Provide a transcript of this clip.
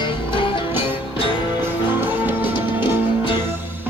(no speech)